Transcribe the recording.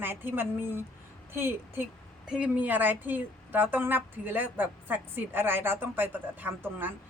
ไหนที่มันมีที่มีอะไรที่เราต้องนับถือและแบบศักดิ์สิทธิ์อะไร เราต้องไปปฏิบัติธรรมตรงนั้น